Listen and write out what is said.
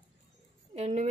ఎండు.